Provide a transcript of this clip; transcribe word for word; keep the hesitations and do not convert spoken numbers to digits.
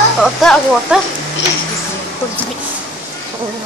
Water, okay, water.